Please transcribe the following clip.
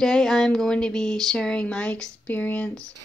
Today I am going to be sharing my experience.